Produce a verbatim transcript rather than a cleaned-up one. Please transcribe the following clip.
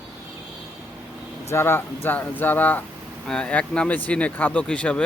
যারা যারা এক নামে চিনে খাদক হিসাবে।